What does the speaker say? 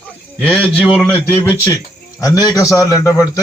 ఏ జీవోలున్నాయి తీపిచ్చి అనేక సార్లు ఎంటబడితే.